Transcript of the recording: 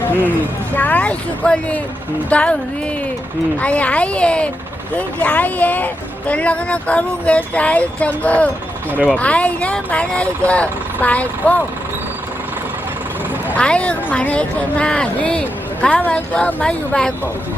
शाळा शिकवली 10वी. आणि आई आहे, तुझी आई आहे, तर लग्न करून घ्यायचं आई संग. अरे बापरे. आई नाही म्हणायचं बायको, आई म्हणायचं नाही. काय व्हायचं माझी बायको.